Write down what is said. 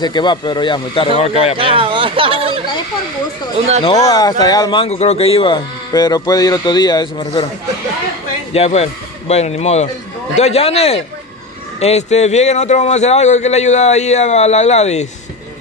Que va, pero ya muy tarde, mejor que vaya para allá. Es por gusto. No, hasta allá al mango creo que iba, pero puede ir otro día, a eso me refiero. Ya fue, bueno, ni modo. Entonces, Jane, fíjate que nosotros vamos a hacer algo que le ayuda ahí a la Gladys.